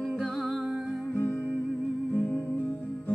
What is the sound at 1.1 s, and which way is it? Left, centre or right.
Music, left.